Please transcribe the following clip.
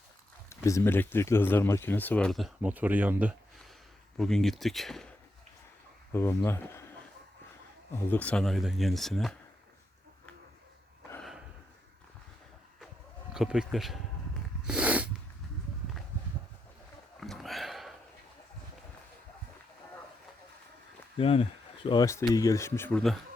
Bizim elektrikli hızlar makinesi vardı. Motoru yandı. Bugün gittik. Babamla aldık sanayiden yenisini. Köpekler. Yani şu ağaç da iyi gelişmiş burada.